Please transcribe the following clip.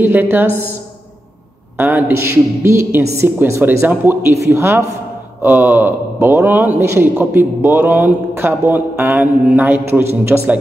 Letters, and they should be in sequence. For example, if you have boron, make sure you copy boron, carbon, and nitrogen, just like